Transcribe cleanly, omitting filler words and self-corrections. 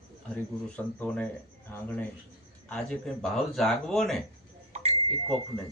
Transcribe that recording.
હરિગુરુ સંતોને આંગણે આજે કંઈ ભાવ જાગવો ને એ કોકને.